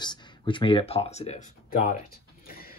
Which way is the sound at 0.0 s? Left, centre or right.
Centre.